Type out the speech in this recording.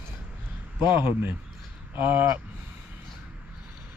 Пагони. А.